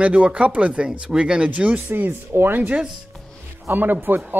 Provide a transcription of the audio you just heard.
Gonna do a couple of things. We're gonna juice these oranges. I'm gonna put